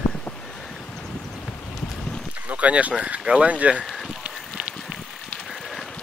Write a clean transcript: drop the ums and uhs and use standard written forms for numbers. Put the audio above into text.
Ну, конечно, Голландия.